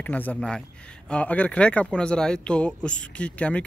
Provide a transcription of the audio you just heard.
नज़र ना आए। अगर क्रैक आपको नज़र आए तो उसकी केमिकल।